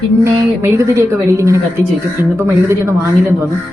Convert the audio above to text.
പിന്നെ മെഴുകുതിരിയൊക്കെ വെളിയിൽ ഇങ്ങനെ കത്തിച്ച് വയ്ക്കും. ഇന്നിപ്പോൾ മെഴുകുതിരിയൊന്നും വാങ്ങില്ലെന്ന് തോന്നുന്നു.